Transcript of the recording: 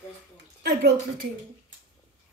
I broke the table.